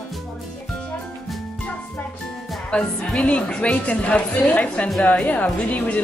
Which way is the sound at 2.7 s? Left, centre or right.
Left.